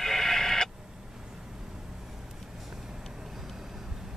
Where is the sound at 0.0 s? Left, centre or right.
Centre.